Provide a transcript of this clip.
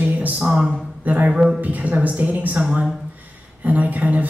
A song that I wrote because I was dating someone, and I kind of